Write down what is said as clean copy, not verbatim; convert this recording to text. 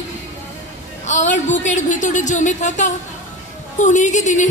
আমার বুকের ভেতরে জমে থাকা অনেক দিনের।